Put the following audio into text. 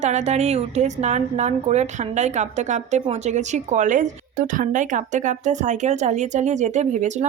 তাড়াতাড়ি উঠে স্নান টান করে ঠান্ডায় কাঁপতে কাঁপতে পৌঁছে গেছি কলেজ। তো ঠান্ডায় কাঁপতে কাঁপতে সাইকেল চালিয়ে চালিয়ে যেতে ভেবেছিলাম।